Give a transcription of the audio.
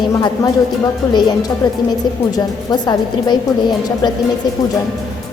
महात्मा ज्योतिबा फुले यांच्या प्रतिमेचे पूजन व सावित्रीबाई फुले यांच्या प्रतिमेचे पूजन.